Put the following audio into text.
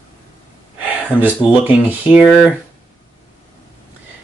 I'm just looking here.